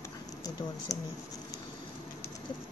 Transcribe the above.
ไปโดนเส้นนี้